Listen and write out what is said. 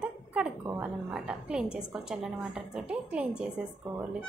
కడుక్కోవాలన్నమాట. Clean చేసుకోవాలి, చల్లని water తోటి క్లీన్ చేసేసుకోవాలి.